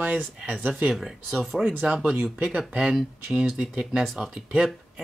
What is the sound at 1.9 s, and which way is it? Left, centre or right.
Speech, centre.